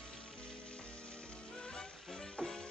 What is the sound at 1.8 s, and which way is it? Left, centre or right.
Music, left.